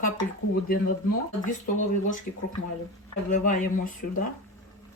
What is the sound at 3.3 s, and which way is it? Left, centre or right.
Speech, left.